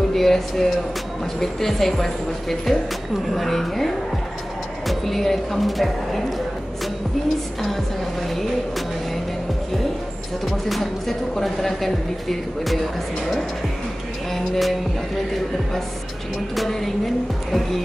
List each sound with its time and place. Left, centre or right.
0.1 s music: centre
1.4 s speech: centre
7.6 s music: centre
10.4 s speech: centre
14.3 s music: centre
16.5 s speech: centre